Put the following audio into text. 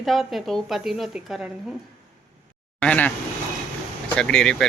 હોત ને તો ઉપાધિ નહોતી કરવાની હું. હે ને સગડી રિપેર.